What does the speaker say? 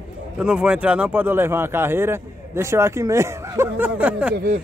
Eu não vou entrar não, pode eu levar uma carreira. Deixa eu aqui mesmo.